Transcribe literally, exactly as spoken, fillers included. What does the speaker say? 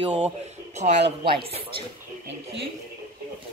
Your pile of waste. Thank you.